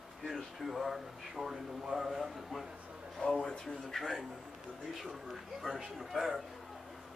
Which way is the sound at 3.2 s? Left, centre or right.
Left.